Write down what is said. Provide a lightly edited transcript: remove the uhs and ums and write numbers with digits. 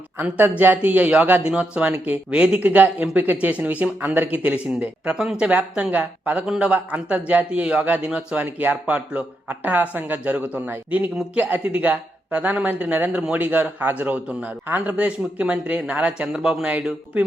అంతర్జాతీయ యోగా దినోత్సవానికి వేదికగా ఎంపిక చేసిన విషయం అందరికీ తెలిసిందే. ప్రపంచవ్యాప్తంగా 11వ అంతర్జాతీయ యోగా దినోత్సవానికి ఏర్పాట్లు అట్టహాసంగా జరుగుతున్నాయి. దీనికి ముఖ్య అతిథిగా ప్రధానమంత్రి నరేంద్ర మోడీ గారు హాజరవుతున్నారు. ఆంధ్రప్రదేశ్ ముఖ్యమంత్రి నారా చంద్రబాబు నాయుడు, ఉప